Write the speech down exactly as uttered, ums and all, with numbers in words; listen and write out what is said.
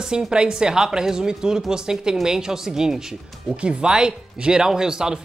Assim, para encerrar, para resumir tudo que você tem que ter em mente é o seguinte: o que vai gerar um resultado